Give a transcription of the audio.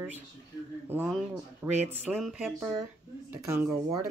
Long red slim pepper, the Congo water.